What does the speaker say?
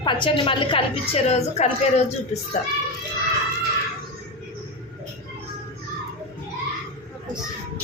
పచ్చడిని మళ్ళీ కలిపించే రోజు, కలిపే రోజు చూపిస్తా.